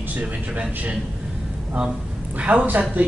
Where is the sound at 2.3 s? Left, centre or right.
Right.